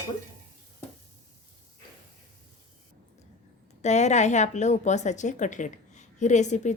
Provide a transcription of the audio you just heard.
तयार आहे आपलं उपवासाचे कटलेट. ही रेसिपी.